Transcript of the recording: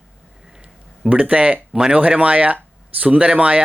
ഇവിടുത്തെ മനോഹരമായ സുന്ദരമായ.